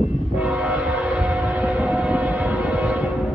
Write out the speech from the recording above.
(no speech)